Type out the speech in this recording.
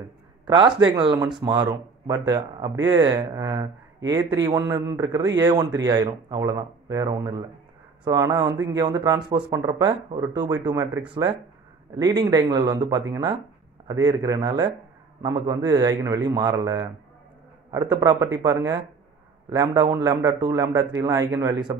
Cross diagonal elements மாறும். But அப்படியே A31 இருக்கிறது A13 ஆயிரும், அவ்வளோதான், வேறு ஒன்றும் இல்லை. ஸோ ஆனால் வந்து இங்கே வந்து டிரான்ஸ்போஸ் பண்ணுறப்ப ஒரு 2 பை 2 மேட்ரிக்ஸில் லீடிங் டயகனல் வந்து பார்த்திங்கன்னா அதே இருக்கிறனால நமக்கு வந்து ஐகன் வேல்யூ மாறலை. அடுத்த ப்ராப்பர்ட்டி பாருங்கள், lambda 1, lambda 2, lambda 3லாம் eigen values.